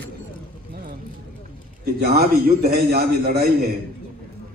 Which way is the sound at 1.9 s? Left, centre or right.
Right.